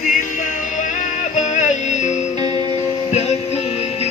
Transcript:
Bayu.